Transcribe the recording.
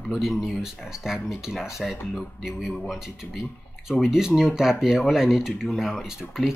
Uploading news and start making our site look the way we want it to be. So with this new tab here, all I need to do now is to click.